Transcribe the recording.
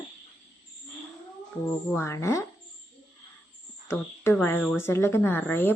പോകുവാണ്. തൊട്ട് റോഡ് സൈഡിലൊക്കെ നിറയെ.